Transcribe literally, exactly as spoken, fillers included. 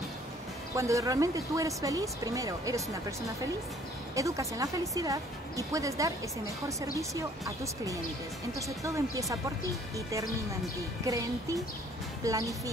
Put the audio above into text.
Cuando realmente tú eres feliz, primero eres una persona feliz, educas en la felicidad y puedes dar ese mejor servicio a tus clientes. Entonces todo empieza por ti y termina en ti. Cree en ti, planifica.